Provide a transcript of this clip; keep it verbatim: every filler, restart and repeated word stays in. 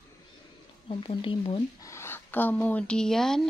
Rumpun rimbun. Kemudian.